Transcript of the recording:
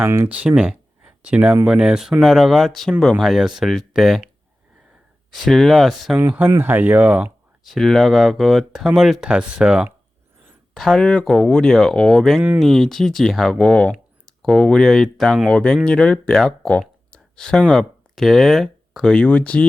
상침해 지난번에 수나라가 침범하였을 때 신라 성헌하여 신라가 그 틈을 타서 탈고구려 500리 지지하고 고구려의 땅 500리를 빼앗고 성읍 개 거유지.